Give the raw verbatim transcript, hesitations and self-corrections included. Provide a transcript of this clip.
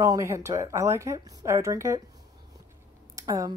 Any hint to it. I like it. I would drink it. Um,